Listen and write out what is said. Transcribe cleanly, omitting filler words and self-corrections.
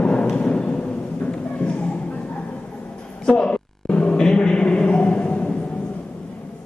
So, anybody?